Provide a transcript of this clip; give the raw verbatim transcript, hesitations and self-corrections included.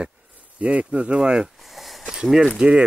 Я их называю смерть деревьев.